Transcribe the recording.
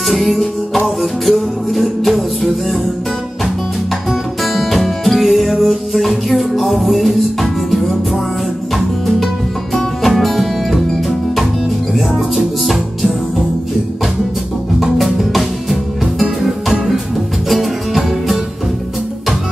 Feel all the good it does within. Do you ever think you're always in your prime? It happens to me sometimes, yeah.